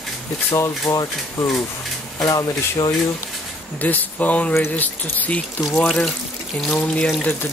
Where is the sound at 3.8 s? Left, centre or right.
Left.